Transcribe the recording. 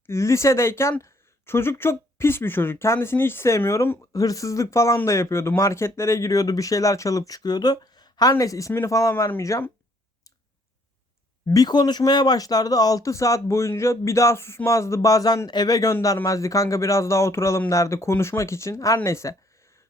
Lisedeyken çocuk çok pis bir çocuk. Kendisini hiç sevmiyorum. Hırsızlık falan da yapıyordu. Marketlere giriyordu, bir şeyler çalıp çıkıyordu. Her neyse, ismini falan vermeyeceğim. Bir konuşmaya başlardı 6 saat boyunca, bir daha susmazdı. Bazen eve göndermezdi. Kanka biraz daha oturalım derdi konuşmak için. Her neyse.